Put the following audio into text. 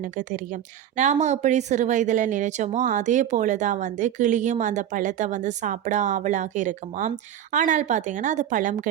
தெரியும். நாம் எப்படி சிறு வயதில் நினைச்சோமோ அதே போல தான் வந்து கிளியும் அந்த பழத்தை வந்து சாப்பிட ஆவலாக இருக்குமா. ஆனால் பார்த்தீங்கன்னா அது பழம்.